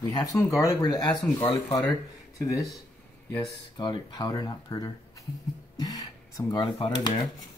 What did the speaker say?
We have some garlic. We're going to add some garlic powder to this. Yes, garlic powder, not purter. Some garlic powder there.